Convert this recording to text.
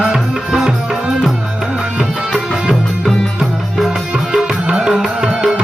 পরাণ।